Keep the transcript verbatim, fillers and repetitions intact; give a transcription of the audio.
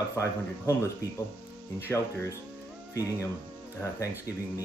five hundred homeless people in shelters, feeding them uh, Thanksgiving meal.